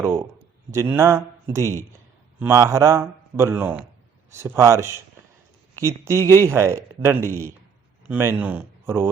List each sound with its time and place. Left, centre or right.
0.0 s a man's voice: centre